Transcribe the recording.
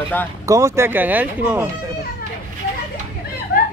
¿Cómo usted que en el Timón?